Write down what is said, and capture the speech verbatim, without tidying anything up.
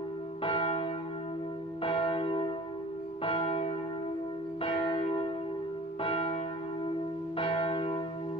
(no speech)